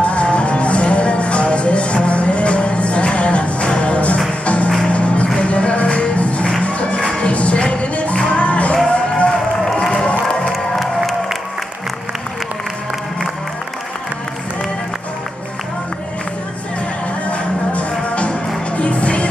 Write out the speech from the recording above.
Santa Claus is coming to town. He's checking it twice. Santa Claus is coming to town. He sees.